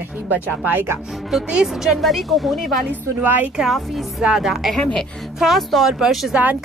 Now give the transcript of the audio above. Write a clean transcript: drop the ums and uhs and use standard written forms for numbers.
नहीं बचा पाएगा। तो 30 जनवरी को होने वाली सुनवाई काफी ज्यादा अहम है। खास तौर पर शीज़ान।